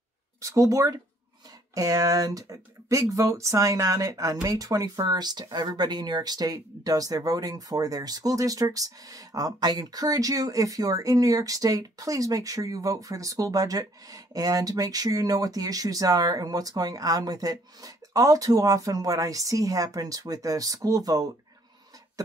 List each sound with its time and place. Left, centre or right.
0.4 s speech: right
5.1 s speech: right